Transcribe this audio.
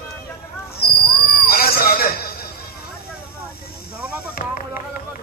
अरे चला दे।